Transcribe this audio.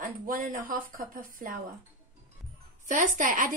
And 1.5 cup of flour. First, I added